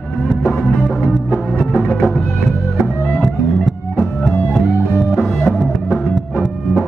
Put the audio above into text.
(no speech)